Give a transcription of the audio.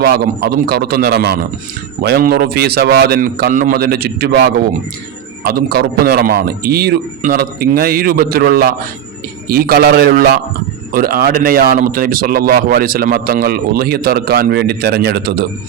ഭാഗം അതും കറുത്ത നിറമാണ്. വയന്നുറു ഫീ സവാദിൻ, കണ്ണും അതിന്റെ ചുറ്റുഭാഗവും അതും കറുപ്പ് നിറമാണ്. ഇങ്ങനെ ഈ രൂപത്തിലുള്ള ഈ കളറിലുള്ള ഒരു ആടിനെയാണ് മുത്തുനബി സല്ലല്ലാഹു അലൈഹി വസല്ലമ തങ്ങൾ ഉളുഹിയ്യത്ത് അറുക്കാൻ വേണ്ടി തെരഞ്ഞെടുത്തത്.